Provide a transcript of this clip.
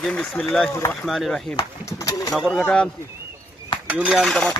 বিসমিল্লাহির রহমানির রহিম। নগরঘাটা ইউনিয়ন জামাত।